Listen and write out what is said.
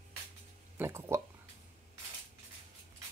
Ecco qua.